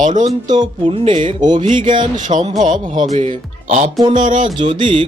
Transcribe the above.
অনন্ত পুণ্যের অভিজ্ঞান সম্ভব হবে। আপনারা যদি